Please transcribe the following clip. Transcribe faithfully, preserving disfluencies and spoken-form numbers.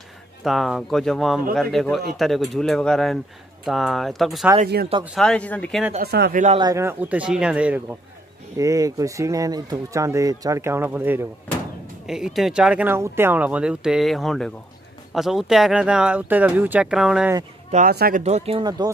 तां कुछ अवाम वगैरह देखो, इत्थे देखो झूले वगैरह हैं। तां तक सारे चीज़ां तक सारे चीज़ां दिखे ना। असां फिलहाल आए खड़े उत्ते सीढ़ियां दे। देखो ये कोई सीढ़ियां न, इत्थों चांदे चढ़ के आना पौंदे। देखो ये इत्थे चढ़ के ना उत्ते आना पौंदे, उत्ते हुन देखो अस उत्ते आए खड़े तां उत्ते दा व्यू चेक कराना है। तां असां के दो क्यों ना दोस्त।